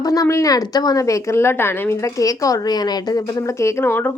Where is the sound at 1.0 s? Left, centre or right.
Left.